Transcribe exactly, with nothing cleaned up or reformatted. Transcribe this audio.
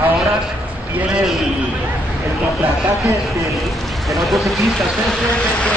Ahora viene el, el contraataque del, del otro ciclista.